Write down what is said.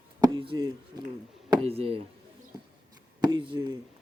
এই যে চলুন। এই যে। এই যে।